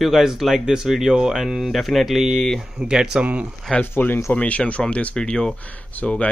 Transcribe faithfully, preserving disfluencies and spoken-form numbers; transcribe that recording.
You guys like this video and definitely get some helpful information from this video. So guys.